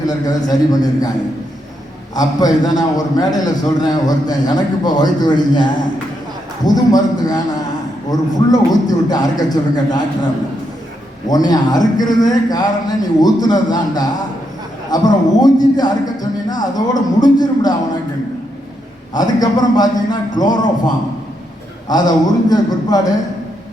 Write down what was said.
இருக்கிறத சரி பண்ணியிருக்காங்க. அப்போ இதை நான் ஒரு மேடையில் சொல்கிறேன், ஒருத்தன் எனக்கு இப்போ வயிற்று வலிங்க, புது மருந்து வேணாம், ஒரு ஃபுல்லை ஊற்றி விட்டு அறுக்க சொல்லுங்க டாக்டர். உன்னைய அறுக்கிறதே காரணம் நீ ஊற்றுனது தான்டா, அப்புறம் ஊற்றிட்டு அறுக்க சொன்னீங்கன்னா அதோடு முடிஞ்சிரும்டா உனக்கு. அதுக்கப்புறம் பார்த்தீங்கன்னா குளோரோஃபார்ம், அதை உறிஞ்ச பிற்பாடு.